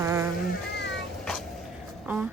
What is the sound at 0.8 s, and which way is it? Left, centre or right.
Cat, left.